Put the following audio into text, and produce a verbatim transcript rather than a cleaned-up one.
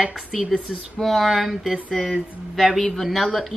Sexy, this is warm, this is very vanilla.